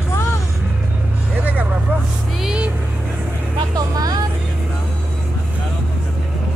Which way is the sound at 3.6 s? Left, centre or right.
Right.